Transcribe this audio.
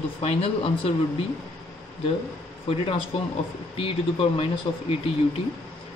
The final answer would be the Fourier transform of t to the power minus of at ut.